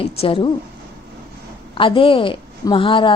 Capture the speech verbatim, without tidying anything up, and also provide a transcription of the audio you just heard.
ఇచ్చారు. అదే మహారాజు.